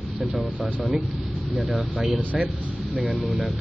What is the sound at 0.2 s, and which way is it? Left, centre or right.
Speech, centre.